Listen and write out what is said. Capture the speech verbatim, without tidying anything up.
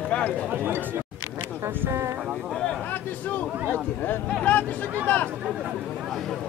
Πλάτη σου! Πλάτη σου κοίτα!